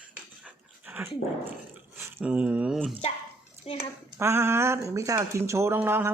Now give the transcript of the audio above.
อืม จะนี่ครับ ป้าดไม่กล้ากินโชว์น้องๆทั้ง